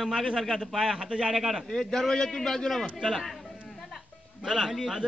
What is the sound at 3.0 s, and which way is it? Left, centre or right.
Speech, centre.